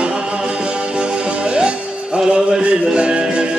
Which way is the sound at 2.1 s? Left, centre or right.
Right.